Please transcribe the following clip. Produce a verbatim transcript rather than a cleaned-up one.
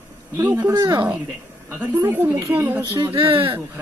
これこれや。この子も今日の推しで。